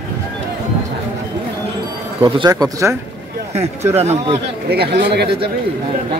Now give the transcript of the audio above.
কত চাই, কত চাই? 94। যাবে।